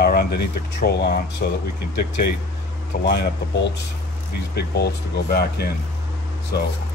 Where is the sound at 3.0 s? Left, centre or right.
Left.